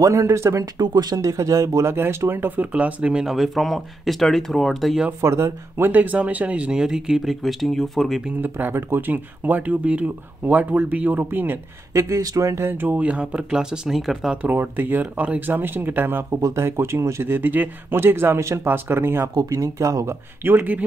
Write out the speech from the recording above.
172 question देखा जाए, बोला गया है student of your class remain away from study throughout the year, further when the examination is near he keep requesting you for giving the private coaching, what will be your opinion. एक student है जो यहाँ पर classes नहीं करता throughout the year और examination के time आपको बोलता है कोचिंग मुझे दे दीजिए, मुझे एग्जामिनेशन पास करनी है, आपको ओपिनियन क्या होगा? You will give.